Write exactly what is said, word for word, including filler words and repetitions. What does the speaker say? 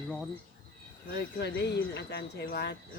ร้อน เคยเคยได้ยินอาจารย์ชัยวัฒน์